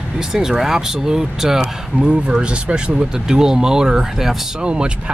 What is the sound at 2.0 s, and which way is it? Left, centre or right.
Speech, right.